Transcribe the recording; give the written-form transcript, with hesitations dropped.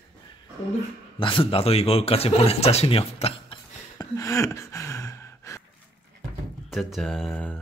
오늘. 나도 이거까지 보낼 자신이 없다. 짜잔.